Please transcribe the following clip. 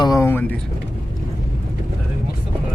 बाबा मंदिर. मस्त.